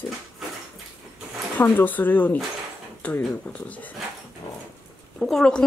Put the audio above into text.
繁盛するようにということです。ここ6